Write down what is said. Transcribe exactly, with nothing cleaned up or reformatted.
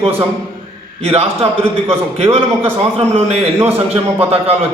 కోసం, ఈ రాష్ట్ర అభివృద్ధి కోసం కేవలం ఒక్క సంవత్సరంలోనే ఎన్నో సంక్షేమ పథకాలు.